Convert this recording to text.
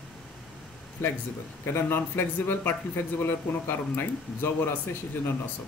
Flexible. কেন নন flexible, partly ফ্লেক্সিবলের কোনো কারণ নাই, জবর আছে সেজন্য নসব।